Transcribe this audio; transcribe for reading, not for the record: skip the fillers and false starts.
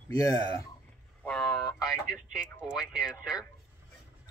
Yeah. I just check over here, sir.